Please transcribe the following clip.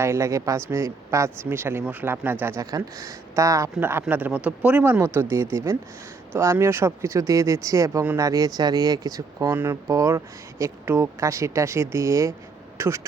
লাগে পাঁচ মিশালি মশলা আপনার যা যা খান তা আপনাদের মতো পরিমাণ মতো দিয়ে দিবেন। তো আমিও সব কিছু দিয়ে দিচ্ছি এবং নাড়িয়ে চাড়িয়ে কিছুক্ষণ পর একটু কাশি টাশি দিয়ে ঠুস।